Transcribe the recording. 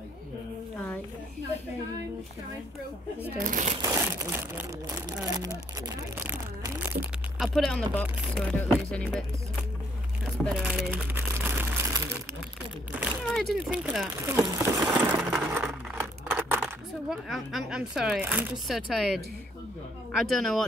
Alright. I'll put it on the box so I don't lose any bits. That's a better idea. Oh, I didn't think of that. Come on. So what? I'm sorry. I'm just so tired. I don't know what.